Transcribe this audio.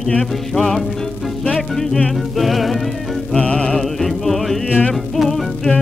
Mě však řekněte, zdali moje bude.